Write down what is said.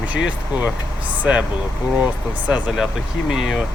Хімчистку, все було, просто все залято хімією.